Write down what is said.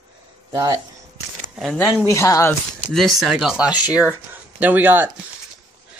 That. And then we have this that I got last year. Then we got